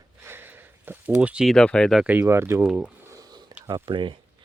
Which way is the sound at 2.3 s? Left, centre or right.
Right.